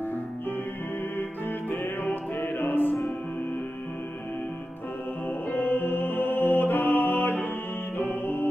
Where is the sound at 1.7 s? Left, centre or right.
Left.